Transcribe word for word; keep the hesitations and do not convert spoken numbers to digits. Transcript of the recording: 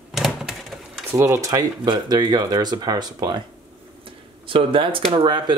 It's a little tight, but there you go. There's the power supply. So that's gonna wrap it